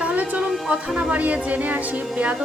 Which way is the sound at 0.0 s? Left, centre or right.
Right.